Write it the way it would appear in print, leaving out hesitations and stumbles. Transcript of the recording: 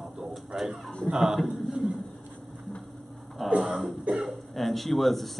Dole, right? And she was the